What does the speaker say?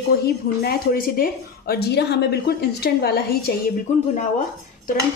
को ही भूनना है थोड़ी सी देर, और जीरा हमें बिल्कुल इंस्टेंट वाला ही चाहिए, बिल्कुल भुना हुआ तुरंत।